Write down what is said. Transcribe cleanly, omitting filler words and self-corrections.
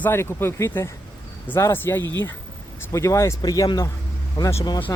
Базарі купив квіти. Зараз я її, сподіваюсь, приємно. Головне, щоб машина.